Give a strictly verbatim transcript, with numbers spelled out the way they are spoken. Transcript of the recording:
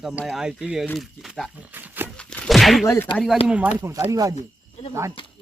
તમારે આ કેવી અડી તા- તારી વાજે, તારી વાજે હું મારી ખાઉં, તારી વાજે. તારી-